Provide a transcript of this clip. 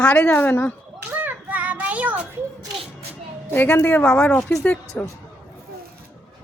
ধারে যাবে না। এখান থেকে বাবার অফিস দেখছো?